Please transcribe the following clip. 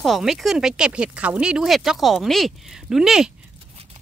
ของไม่ขึ้นไปเก็บเห็ดเขานี่ดูเห็ดเจ้าของนี่ ดูนี่